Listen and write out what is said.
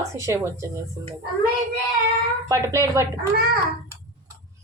Shape వచ్చేసేసింది. పట్టు, plate పట్టు.